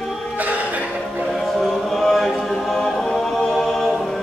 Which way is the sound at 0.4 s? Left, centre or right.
Right.